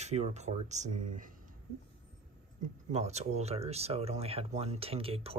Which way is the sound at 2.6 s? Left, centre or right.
Right.